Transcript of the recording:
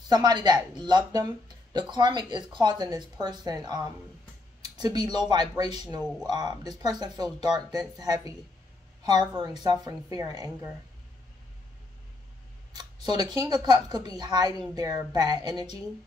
Somebody that loved them. The karmic is causing this person to be low vibrational. This person feels dark, dense, heavy, harboring, suffering, fear, and anger. So the King of Cups could be hiding their bad energy.